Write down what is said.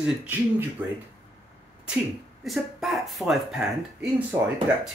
Is a gingerbread tin. It's about £5. Inside that